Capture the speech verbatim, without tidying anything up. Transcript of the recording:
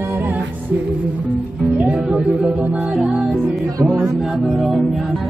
Και από τούτο το μαράζι πώς να βρω μια.